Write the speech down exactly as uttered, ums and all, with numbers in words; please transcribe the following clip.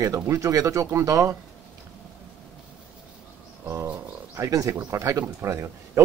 물 쪽에도 조금 더 어, 밝은 색으로, 밝은 보라색으로.